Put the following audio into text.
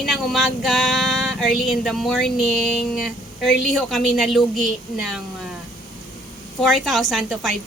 Ng umaga, early in the morning, early ho kami nalugi ng 4,000 to 5.